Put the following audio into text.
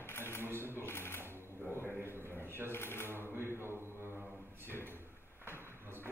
Знаете, мой сын тоже занимается Да, конечно, да. Сейчас выехал в Сербию на сбор.